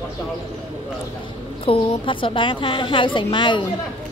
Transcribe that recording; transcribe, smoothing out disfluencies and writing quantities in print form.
គ្រូផាត់សូដាថាហៅសៃម៉ៅ។